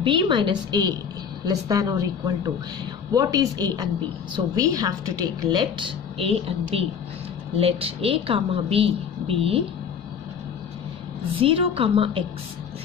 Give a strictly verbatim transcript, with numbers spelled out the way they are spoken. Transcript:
B minus A less than or equal to, what is A and B? So we have to take let A and B. Let A comma B be zero comma x.